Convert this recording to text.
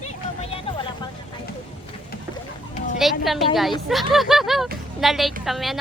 Late kami, guys. Na-late kami. Ano?